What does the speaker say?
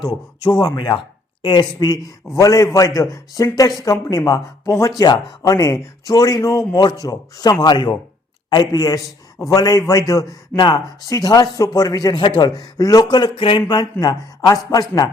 જોવા મળ્યા. એએસપી વલય વૈદ્ય સિન્ટેક્સ કંપનીમાં પહોંચ્યા અને ચોરીનો મોરચો સંભાળ્યો. આઈપીએસ વલય વૈદ્યના સીધા સુપરવિઝન હેઠળ લોકલ ક્રાઇમ બ્રાન્ચના આસપાસના.